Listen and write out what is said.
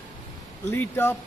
lit up.